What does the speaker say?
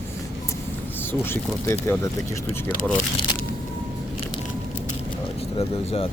Суші крутити, оде такі штучки хороші. Короче, треба взяти.